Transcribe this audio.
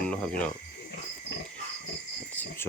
เนาะครับพี่น้อง